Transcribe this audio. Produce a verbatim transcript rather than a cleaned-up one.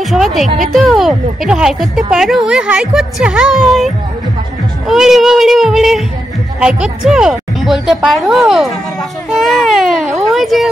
সবাই দেখবে তো, একটু হাই করতে পারো? ওই হাই করছে, হাই, ওরে বাবারে বাবারে, হাই করছো, বলতে পারো? হ্যাঁ, ওই যে।